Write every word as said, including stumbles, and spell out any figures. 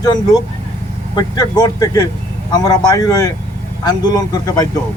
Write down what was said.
জন লোক প্রত্যেক ঘর থেকে আমরা বাইর হয়ে আন্দোলন করতে বাধ্য হব।